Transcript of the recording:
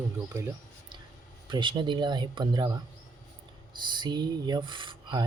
घेऊ पहिलं. प्रश्न दिला आहे 15वा, CFI.